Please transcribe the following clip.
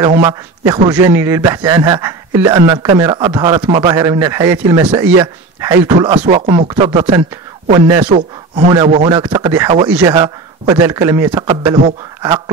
لهما يخرجان للبحث عنها، إلا أن الكاميرا أظهرت مظاهر من الحياة المسائية، حيث الأسواق مكتظة والناس هنا وهناك تقضي حوائجها، وذلك لم يتقبله عقل.